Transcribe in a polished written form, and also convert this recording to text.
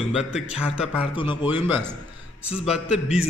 Bu yerda karta parta unaqa o'yin emas. Siz bu yerda biznes.